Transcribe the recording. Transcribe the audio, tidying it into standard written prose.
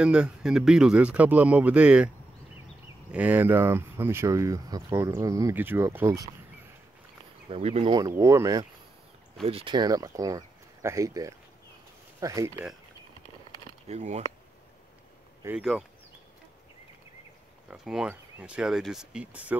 In the beetles, there's a couple of them over there. And let me show you a photo. Let me get you up close. Man, we've been going to war, man. They're just tearing up my corn. I hate that. I hate that. Here's one. There you go. That's one. You see how they just eat the silk.